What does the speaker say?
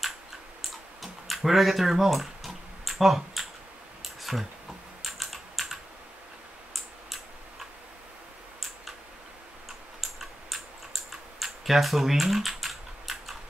Where did I get the remote? Oh! This way. Gasoline?